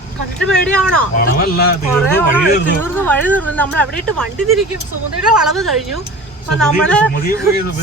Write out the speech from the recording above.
കണ്ടിട്ട് പേടിയാവണോ? വളവല്ല, തീർന്നു, വഴി തീർന്നു. തീർന്നു, വഴി തീർന്നു. നമ്മൾ അവിടെ ഇട്ട് വണ്ടി തിരിക്കും. സുമതിയുടെ വളവ് കഴിഞ്ഞു. അപ്പൊ നമ്മള് സുമതി പോയി.